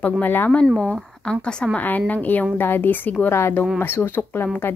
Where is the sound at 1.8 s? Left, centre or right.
Left.